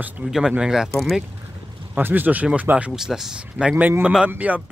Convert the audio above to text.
Azt tudja, majd meglátom még. Az biztos, hogy most más busz lesz. Meg.